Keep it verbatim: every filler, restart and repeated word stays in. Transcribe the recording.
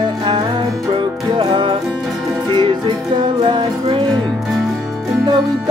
I broke your heart, the tears they fell like rain. And though we